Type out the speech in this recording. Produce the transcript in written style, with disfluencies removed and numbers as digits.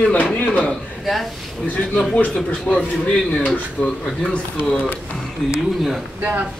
Нина, Нина! Да. Мне сегодня на почту пришло объявление, что 11 июня Да.